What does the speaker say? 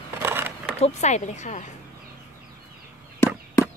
ทุบใส่ไปเลยค่ะ